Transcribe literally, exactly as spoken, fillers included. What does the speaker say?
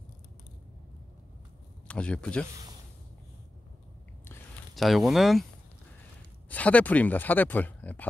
아주 예쁘죠? 자, 요거는 사대풀입니다. 사대풀.